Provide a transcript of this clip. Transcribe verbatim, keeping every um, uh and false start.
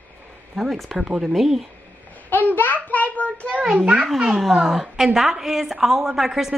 That looks purple to me. And that purple too, and yeah. that purple. And that is all of my Christmas.